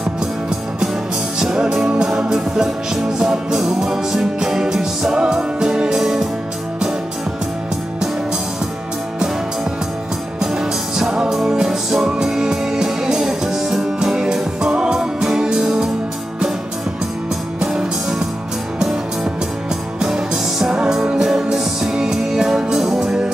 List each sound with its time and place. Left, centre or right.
1.4 s music: centre
10.4 s music: centre
20.0 s music: centre